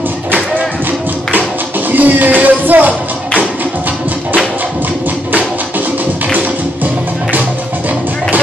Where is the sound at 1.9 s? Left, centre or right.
Right.